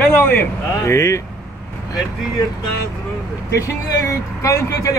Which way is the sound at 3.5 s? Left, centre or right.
Left.